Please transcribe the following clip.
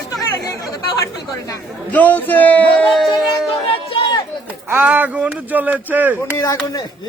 তাও heart fail করে না। জ্বলছে, আগুন জ্বলেছে। আগুনে।